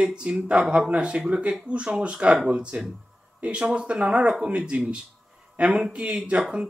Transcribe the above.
চিন্তা ভাবনা সেগুলোকে কুসংস্কার বলছেন। এই সমস্ত নানা রকমের জিনিস। এমনকি যখন